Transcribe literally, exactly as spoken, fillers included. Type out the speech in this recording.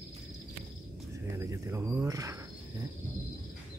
Sini ada Jatiluhur ya.